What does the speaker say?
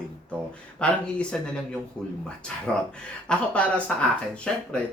To. Parang iisa na lang yung hulma. Charot. Ako para sa akin, syempre,